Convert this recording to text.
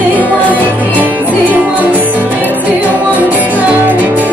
Do you wanna eat? Do you wanna sleep? Do you wanna smoke?